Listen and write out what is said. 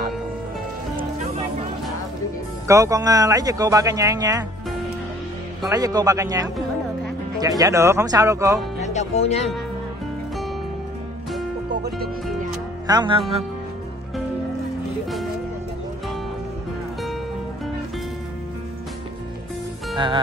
Cô con lấy cho cô ba cây nhang nha. Con lấy cho cô ba cây nhang. Dạ, dạ được, không sao đâu cô. Em chào cô nha. Cô có đi cho nhà? Không không không.